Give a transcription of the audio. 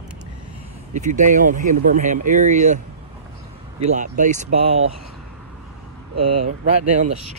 If you're down in the Birmingham area, you like baseball, right down the